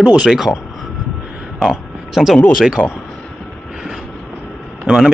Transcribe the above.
落水口，哦，像这种落水口，那么那边。